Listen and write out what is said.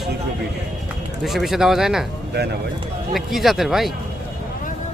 220। 220-এ দেওয়া যায় না? দেয় না ভাই। এটা কি জাতের ভাই?